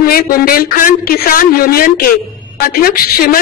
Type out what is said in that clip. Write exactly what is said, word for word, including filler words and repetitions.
हुए बुंदेलखंड किसान यूनियन के अध्यक्ष शिमल।